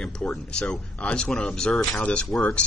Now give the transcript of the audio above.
Important. So I just want to observe how this works.